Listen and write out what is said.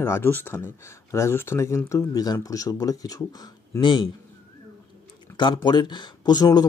রাজস্থানে। রাজস্থানে কিন্তু বিধান পরিষদ বলে কিছু নেই। তারপরের প্রশ্নগুলো।